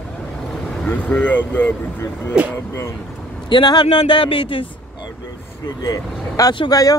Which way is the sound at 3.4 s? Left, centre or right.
Left.